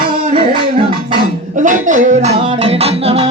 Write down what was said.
நானே நன்னா. நானே நன்னா.